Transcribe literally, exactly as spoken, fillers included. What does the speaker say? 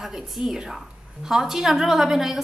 它给系上。好，系上之后它变成一个。